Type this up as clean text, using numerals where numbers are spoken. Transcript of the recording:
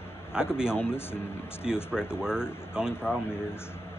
I could be homeless and still spread the word. The only problem is